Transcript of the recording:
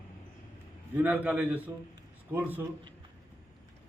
Junior colleges, schools.